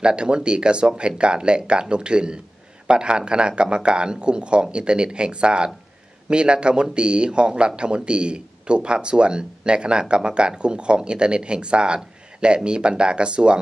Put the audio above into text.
ລັດຖະມົນຕີກະຊວງແຜນການ ແລະ ການລົງທຶນ, ປະທານຄະນະກຳມະການຄຸ້ມຄອງອິນເຕີເນັດແຫ່ງຊາດ, ມີລັດຖະມົນຕີ, ຮອງລັດຖະມົນຕີ ທຸກພາກສ່ວນໃນຄະນະກຳມະການຄຸ້ມຄອງອິນເຕີເນັດແຫ່ງຊາດ ແລະ ມີບັນດາກະຊວ